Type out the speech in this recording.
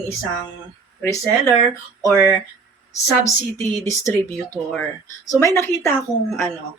Isang reseller or subsidy distributor. So may nakita akong ano,